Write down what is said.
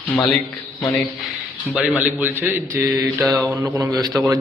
মালিক মানে বাড়ির মালিক বলছে যে এটা অন্য কোনো ব্যবস্থা করা।